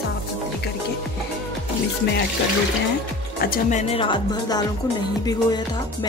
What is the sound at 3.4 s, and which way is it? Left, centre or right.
Speech, left.